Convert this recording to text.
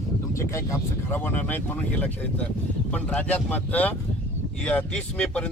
तुमचे काही कापस खराब होणार नाहीत, म्हणून हे लक्षात येतं. पण राज्यात मात्र 30 मे पर्यंत.